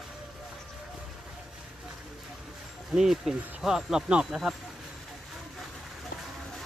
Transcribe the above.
อันนี้เป็นเฉพาะรอบนอกนะครับ